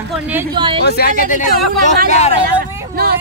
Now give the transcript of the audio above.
Con él, yo a él O sea que tenés dos caras. No,